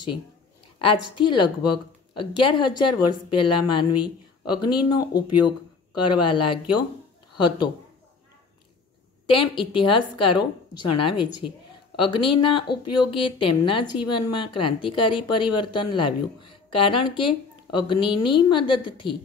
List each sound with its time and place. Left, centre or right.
1.1 s a woman's voice: centre
9.3 s a woman's voice: centre